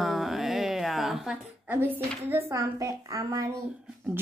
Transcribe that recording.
Iya. Keempat. Habis itu tuh sampai Amani.